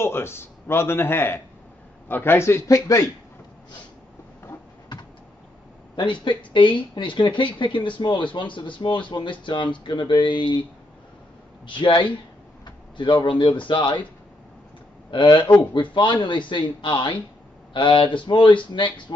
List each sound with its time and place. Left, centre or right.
0.0 s speech: left
5.9 s speech: left
11.6 s speech: left
15.0 s a man's voice: left
15.7 s speech: left
17.7 s speech: left